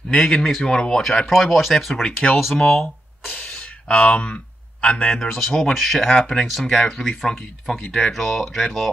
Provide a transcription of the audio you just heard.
Negan makes me want to watch it. I'd probably watch the episode where he kills them all. And then there's this whole bunch of shit happening. Some guy with really funky dreadlocks.